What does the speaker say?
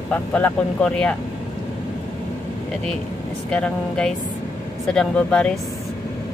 Pelakon Korea. Jadi sekarang guys sedang berbaris.